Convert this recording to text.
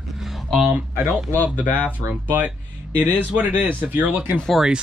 I don't love the bathroom, but it is what it is. If you're looking for a